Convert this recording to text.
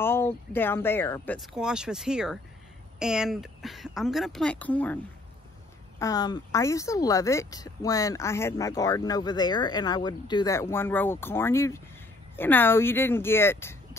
All down there, but squash was here. And I'm gonna plant corn. I used to love it when I had my garden over there and I would do that one row of corn. You know, you didn't get